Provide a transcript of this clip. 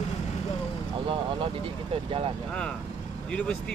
Allah didik kita di jalan ya. Ha. Universiti.